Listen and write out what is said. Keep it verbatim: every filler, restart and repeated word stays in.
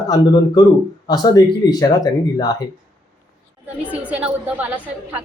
आंदोलन करू, असा देखील इशारा त्यांनी दिला आहे. आज आम्ही शिवसेना उद्धव बाळासाहेब ठाकरे.